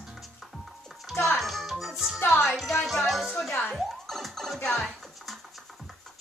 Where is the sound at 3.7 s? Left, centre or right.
Centre.